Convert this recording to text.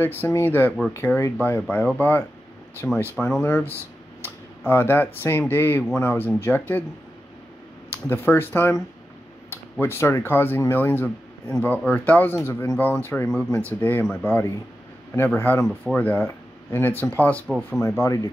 In me that were carried by a biobot to my spinal nerves. That same day when I was injected the first time, which started causing millions of or thousands of involuntary movements a day in my body. I never had them before that, and it's impossible for my body to